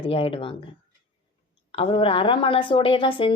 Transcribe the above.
சரியாயிடுவாங்க. அவர் ஒரு அரை மனசோடையே தான்.